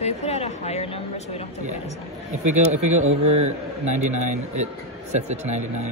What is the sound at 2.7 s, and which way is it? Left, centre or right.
A man's voice, right.